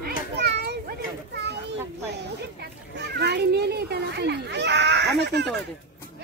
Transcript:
गाडी नेली त्याला काही. आम्ही कोणतं?